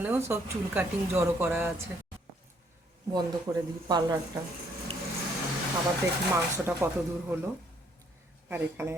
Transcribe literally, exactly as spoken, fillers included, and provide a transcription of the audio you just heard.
এখানেও সব চুল কাটিং জড়ো করা আছে। বন্ধ করে দিই পার্লারটা। আবার দেখি মাংসটা কত দূর হলো। আর এখানে।